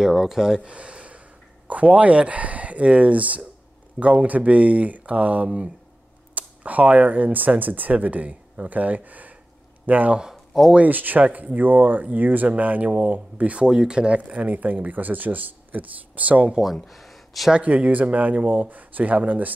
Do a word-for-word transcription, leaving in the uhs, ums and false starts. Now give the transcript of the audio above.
Okay. Quiet is going to be um, higher in sensitivity, okay? Now, always check your user manual before you connect anything because it's just, it's so important. Check your user manual so you have an understanding.